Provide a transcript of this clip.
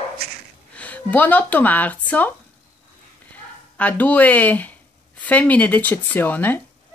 Buon 8 marzo a due femmine d'eccezione.